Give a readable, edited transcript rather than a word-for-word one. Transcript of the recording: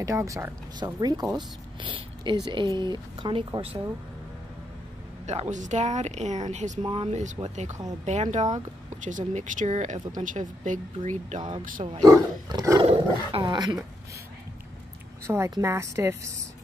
Dogs are. So Wrinkles is a Cane Corso. That was his dad, and his mom is what they call a Bandogge, which is a mixture of a bunch of big breed dogs. So like Mastiffs,